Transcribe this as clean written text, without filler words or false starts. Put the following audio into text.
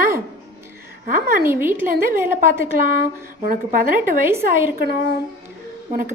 ஆமாம், நீ வீட்டிலேருந்தே வேலை பார்த்துக்கலாம். உனக்கு 18 வயசு ஆயிருக்கணும். உனக்கு.